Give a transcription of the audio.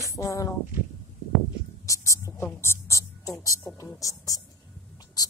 Channel.